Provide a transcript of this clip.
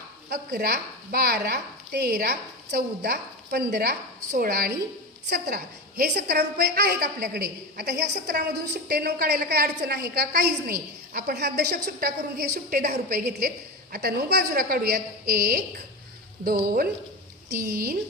11, 12, 13, 14, 15, 16 आणि 17. हे 17 रुपये आहेत आपल्याकडे. आता ह्या 17मधून सुट्टे 9 काढायला काय अडचण आहे का? काहीच नाही. आपण हा दशक सुट्टा करून हे सुट्टे 10 रुपये घेतलेत. आता 9 बाजूला काढूयात. 1, 2, 3.